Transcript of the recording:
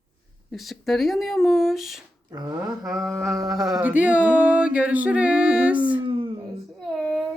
Işıkları yanıyormuş. Aha. Gidiyor. Görüşürüz. Görüşürüz.